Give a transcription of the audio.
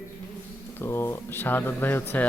তো শাহাদাত ভাই হচ্ছে।